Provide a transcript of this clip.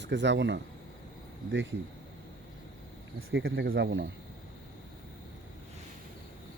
আজকে যাব না, দেখি আজকে এখান থেকে যাব না।